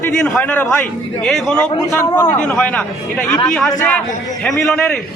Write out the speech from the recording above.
প্রতিদিন হয় না রে ভাই, এই গণ অভ্যুত্থান প্রতিদিন হয় না। এটা ইতিহাসে হ্যামিলনের।